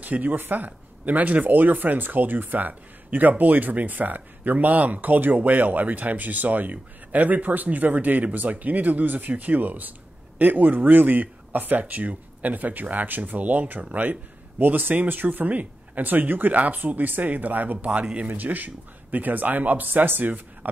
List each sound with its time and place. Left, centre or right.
0.0 s speech: right